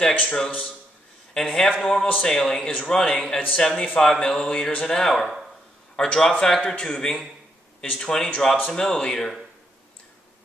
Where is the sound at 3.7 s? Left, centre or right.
Left.